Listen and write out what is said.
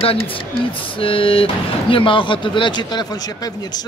Nic nie ma ochoty wylecieć, telefon się pewnie trzyma.